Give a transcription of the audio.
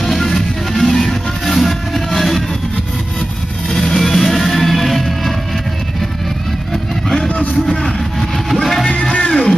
I almost forgot. Whatever you do.